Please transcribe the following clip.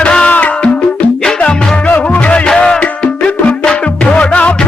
இந்த மக்க ஊரைய வித்து போட்டு போடா.